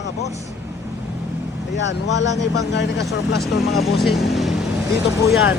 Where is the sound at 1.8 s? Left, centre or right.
Left.